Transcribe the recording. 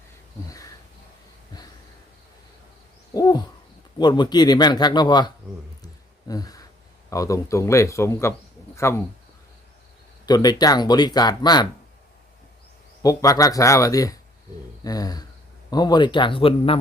โอ้ งวดเมื่อกี้นี่แม่นคักเนาะพ่อ เอาตรงๆเลย สมกับคำ จนได้จ้างบริการมาปกปักรักษาว่าติ เออ เขาบ่ได้จ้าง เพิ่นนำ